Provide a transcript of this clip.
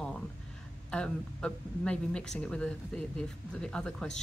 On, maybe mixing it with the other question.